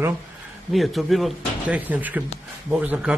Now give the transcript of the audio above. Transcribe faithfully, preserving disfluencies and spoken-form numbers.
Nije to bilo tehnički, bog zna kako.